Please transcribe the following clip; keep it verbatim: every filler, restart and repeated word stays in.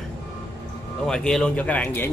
Ở ngoài kia luôn cho các bạn dễ.